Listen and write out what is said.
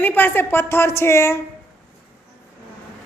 એની પાસે પથ્થર છે?